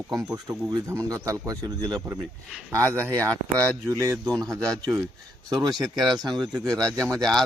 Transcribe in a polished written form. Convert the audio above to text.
मुक्काम पोस्ट गुगळी, धामणगाव, तालुका सेलू, जिल्हा परभणी. आज आहे 18 जुलै 2024. सर्व शेतकऱ्याला सांगतो की राज्यामध्ये आज.